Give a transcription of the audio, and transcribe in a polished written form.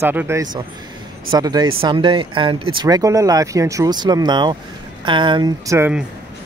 Saturday, so Saturday, Sunday, and it's regular life here in Jerusalem now. And